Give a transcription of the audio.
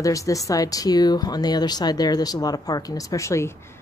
There's this side too. On the other side there, there's a lot of parking, especially